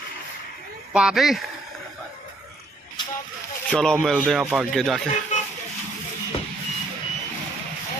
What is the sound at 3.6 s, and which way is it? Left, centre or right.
Speech, centre.